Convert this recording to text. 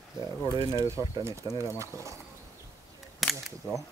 Där var du inne i det svarta i mitten i den matchen. Jättebra.